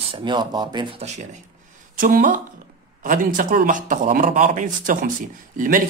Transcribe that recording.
1944 في 11 يناير. ثم غادي ننتقلوا لمحطه أخرى من 44 ل 56، الملك.